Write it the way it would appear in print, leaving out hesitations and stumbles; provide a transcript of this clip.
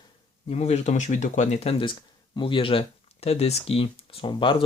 Nie mówię, że to musi być dokładnie ten dysk. Mówię, że te dyski są bardzo